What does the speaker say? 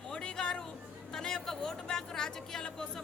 మోడీ గారు తన యొక్క ఓటు బ్యాంకు రాజకీయాల కోసం.